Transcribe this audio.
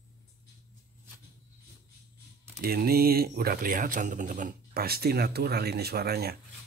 Ini udah kelihatan teman-teman, pasti natural ini suaranya.